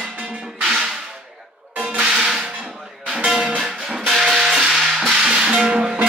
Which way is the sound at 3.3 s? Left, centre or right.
Centre.